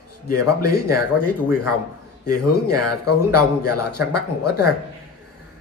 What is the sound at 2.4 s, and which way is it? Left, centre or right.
Speech, left.